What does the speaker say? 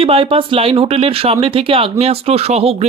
Bypass line হোটেলের সামনে থেকে আগ্নেয়াস্ত্র সহ।